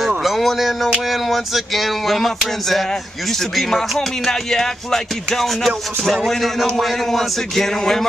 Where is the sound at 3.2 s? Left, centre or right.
Centre.